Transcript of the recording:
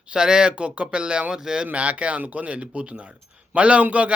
సరే కుక్క పిల్ల ఏమో లేదు మేకే అనుకొని వెళ్ళిపోతున్నాడు. మళ్ళీ ఇంకొక.